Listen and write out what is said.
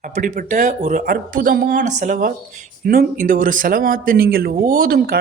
அப்படிப்பட்ட ஒரு அற்புதமான செலவாத். இன்னும் இந்த ஒரு செலவாத்தை நீங்கள் ஓதும்.